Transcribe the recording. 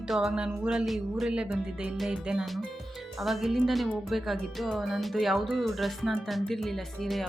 ಅವಾಗ ನಾನು ಊರಲ್ಲೇ ಬಂದಿದ್ದೆ, ಇಲ್ಲೇ ಇದ್ದೆ ನಾನು. ಅವಾಗ ಇಲ್ಲಿಂದನೇ ಹೋಗಬೇಕಾಗಿತ್ತು. ನಂದು ಯಾವುದೂ ಡ್ರೆಸ್ ನಾನು ತಂದಿರಲಿಲ್ಲ, ಸೀರೆ.